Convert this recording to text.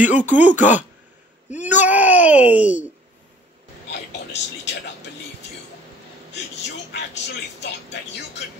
Uka Uka! No! I honestly cannot believe you. You actually thought that you could